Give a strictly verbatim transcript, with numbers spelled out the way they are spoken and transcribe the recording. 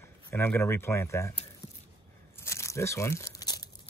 And I'm gonna replant that. This one